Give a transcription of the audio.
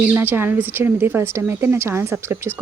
మీరు నా channel visit చేయడం ఇదే ఫస్ట్ టైం అయితే నా ఛానల్ సబ్స్క్రైబ్ చేసుకో.